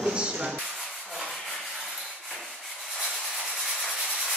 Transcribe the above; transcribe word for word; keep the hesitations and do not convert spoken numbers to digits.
Vishwa.